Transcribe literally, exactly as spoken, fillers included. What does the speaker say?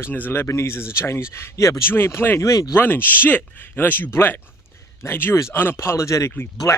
There's a Lebanese, there's a Chinese. Yeah, but you ain't playing. You ain't running shit unless you black. Nigeria is unapologetically black.